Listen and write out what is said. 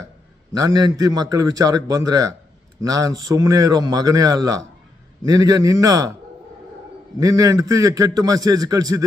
ನನ್ನ ಹೆಂಡತಿ ಮಕ್ಕಳ ವಿಚಾರಕ್ಕೆ ಬಂದರೆ ನಾನು ಸುಮ್ಮನೆ ಇರೋ ಮಗನೇ ಅಲ್ಲ. ನಿನಗೆ ನಿನ್ನ ಹೆಂಡತಿಗೆ ಕೆಟ್ಟ ಮೆಸೇಜ್ ಕಳಿಸಿದ್ದೆ.